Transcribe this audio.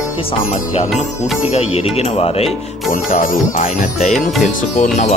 సామర్థ్యాలను పూర్తిగా ఎరిగిన వారై ఉంటారు. ఆయన దయను తెలుసుకున్న.